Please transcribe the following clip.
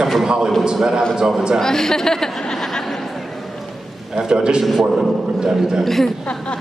Come from Hollywood, so that happens all the time. I have to audition for them from time to time.